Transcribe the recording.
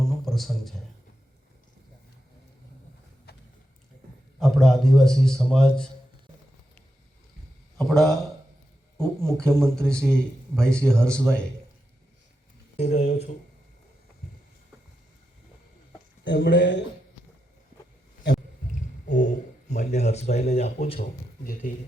પ્રસંગ છે. આપણા આદિવાસી સમાજ, આપણા ઉપમુખ્યમંત્રી શ્રી ભાઈ શ્રી હર્ષભાઈ રહ્યો છું. એમણે હું માન્ય હર્ષભાઈને જ આપું છું, જેથી.